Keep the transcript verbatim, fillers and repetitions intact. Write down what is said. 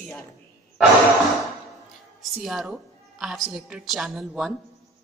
C R O. C R O, I have selected channel one.